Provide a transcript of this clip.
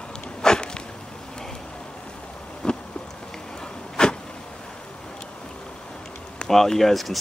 Well, you guys can